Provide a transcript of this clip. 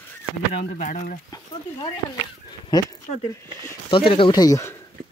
लिएर आउनु त भाँडो एउटा। तलतिर उठाइयो।